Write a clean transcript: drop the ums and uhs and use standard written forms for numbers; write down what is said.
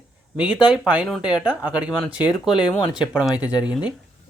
మిగతాయి పైన ఉంటాయట, అక్కడికి మనం చేరుకోలేము అని చెప్పడం అయితే జరిగింది.